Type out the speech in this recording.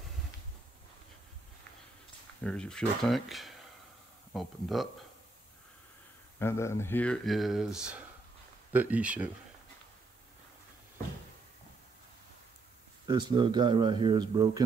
Here's your fuel tank opened up. And then here is the issue. This little guy right here is broken.